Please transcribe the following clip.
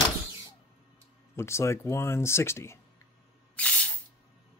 Looks like 160.